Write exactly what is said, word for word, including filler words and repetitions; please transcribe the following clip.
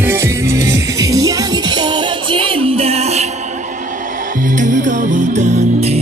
태양이 떨어진다. 뜨거웠던.